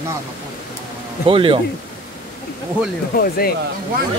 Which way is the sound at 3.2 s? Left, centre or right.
Left.